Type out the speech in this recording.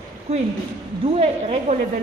Quindi due regole veloci.